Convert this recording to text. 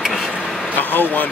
A whole 1